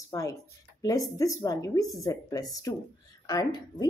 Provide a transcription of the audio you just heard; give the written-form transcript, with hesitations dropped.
5 plus this value is z plus 2, and we